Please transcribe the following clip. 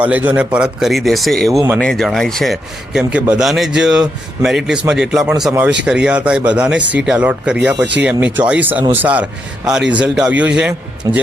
કોલેજોને પરત કરી દેશે એવું મને જણાય છે, કેમ કે બધાને જ મેરિટ લિસ્ટમાં જેટલા પણ સમાવેશ કર્યા હતા એ બધાને જ સીટ એલોટ કર્યા પછી એમની ચોઇસ અનુસાર આ રિઝલ્ટ આવ્યું છે. જે.